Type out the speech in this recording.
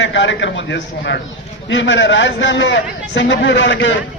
కార్యక్రమం చేస్తున్నాడు. ఈ మరి రాజధానిలో సింగపూర్ వాళ్ళకి.